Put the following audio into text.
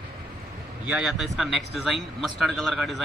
यह आ जाता है इसका next design, mustard colour का डिजाइन।